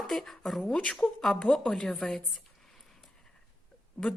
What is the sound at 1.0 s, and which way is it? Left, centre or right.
A woman's voice, left.